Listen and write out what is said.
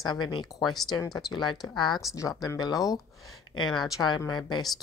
Have any questions that you like to ask, drop them below, and I'll try my best.